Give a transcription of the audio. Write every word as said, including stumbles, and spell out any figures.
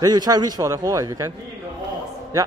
Then you try reach for the hole if you can. Yeah.